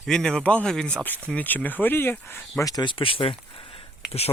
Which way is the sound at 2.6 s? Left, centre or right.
Left.